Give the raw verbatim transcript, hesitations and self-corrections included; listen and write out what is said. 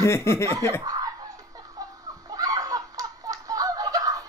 Oh my god!